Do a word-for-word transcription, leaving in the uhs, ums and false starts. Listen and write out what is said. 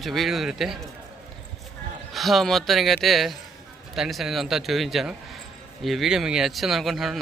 కొంచెం వీలు కుదిరితే. మొత్తానికి అయితే తండ్రి సన్నిధి అంతా చూపించాను. ఈ వీడియో మీకు నచ్చింది అనుకుంటున్నాను.